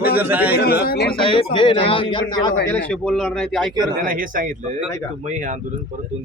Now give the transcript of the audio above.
साहेब, हे ना यांना असं केल्याशिवाय बोलणार नाही, ते ऐकणार त्यांना हे सांगितलं की तुम्ही हे आंदोलन परत 2